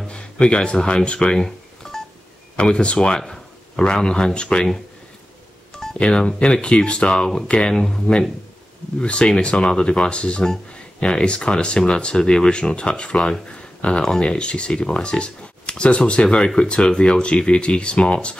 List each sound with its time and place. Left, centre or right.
0.0 s a sound: left
2.5 s speech: left
5.9 s speech: centre
7.7 s speech: centre
9.0 s speech: left